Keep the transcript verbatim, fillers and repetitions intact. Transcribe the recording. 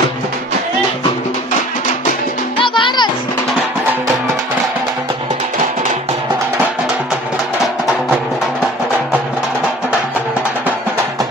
बाहेरच.